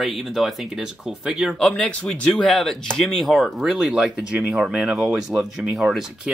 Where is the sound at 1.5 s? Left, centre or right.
Centre.